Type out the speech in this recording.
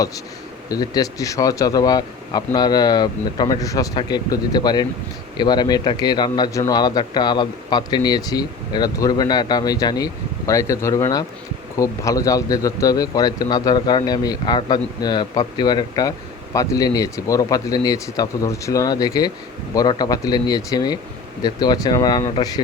যদি tasty sauce অথবা আপনার টমেটো সস থাকে একটু দিতে পারেন। এবার আমি এটাকে রান্নার জন্য আলাদা একটা আলাদা পাত্রে নিয়েছি। এটা ধরবে না, এটা আমি জানি, কড়াইতে ধরবে না, খুব ভালো জাল দিয়ে ধরতে হবে। কড়াইতে না ধরার কারণে আমি আরেকটা পাত্রে এবার একটা পাতিলে নিয়েছি, বড় পাতিলে নিয়েছি, তা তো ধরছিল না দেখে বড় একটা পাতিলে নিয়েছি আমি। দেখতে পাচ্ছেন আমার রান্নাটা শেষ।